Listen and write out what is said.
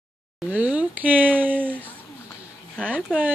Lucas. Hi, buddy.